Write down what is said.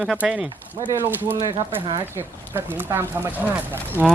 ครับแพะนี่ ไม่ได้ลงทุนเลยครับ ไปหาเก็บกระถินตามธรรมชาติครับ อ๋อ